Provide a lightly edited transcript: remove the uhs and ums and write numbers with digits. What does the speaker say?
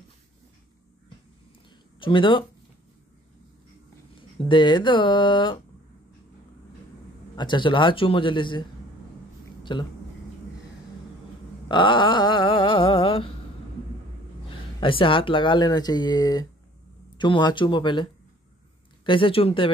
चुमी दो, दे दो। अच्छा चलो हाथ चूमो जल्दी से, चलो। आ, ऐसे हाथ लगा लेना चाहिए। चूमो, हाथ चूमो पहले। कैसे चूमते हैं?